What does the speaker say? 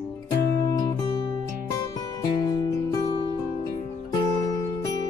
(no speech)